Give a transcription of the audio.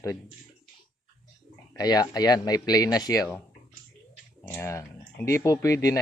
Kaya ayan, may play na siya oh. Ayan. Hindi po pwede na.